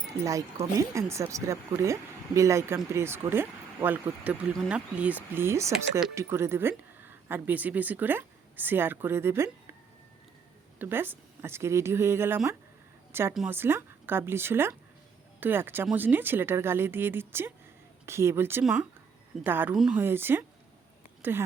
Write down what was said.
Like, comment and subscribe করে bell icon press করে all করতে ভুলবেন না। প্লিজ প্লিজ সাবস্ক্রাইবটি করে দেবেন আর বেশি বেশি করে শেয়ার করে দেবেন। তো ব্যাস, আজকে রেডি হয়ে গেল আমার চাট মশলা কাবলি ছোলা। তো এক চামচ নিয়ে ছেলেটার গালে দিয়ে দিচ্ছে, খেয়ে বলছে মা দারুণ হয়েছে। তো হ্যাঁ।